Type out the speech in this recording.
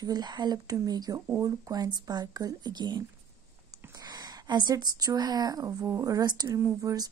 Will help to make your old coin sparkle again. Acids जो है वो rust removers.